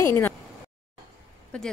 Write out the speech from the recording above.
ഇനി.